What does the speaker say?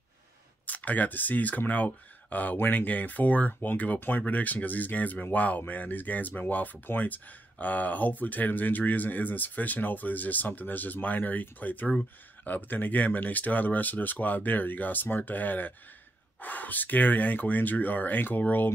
I got the C's coming out, winning game 4. Won't give a point prediction because these games have been wild, man. These games have been wild for points. Hopefully Tatum's injury isn't sufficient. Hopefully it's just something that's just minor he can play through. But then again, man, they still have the rest of their squad there. You got Smart that had a scary ankle injury or ankle roll.